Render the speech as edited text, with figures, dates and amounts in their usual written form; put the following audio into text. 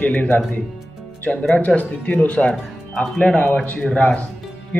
केले जाते. चंद्राच्या स्थितीनुसार आपल्या नावाची रास ही.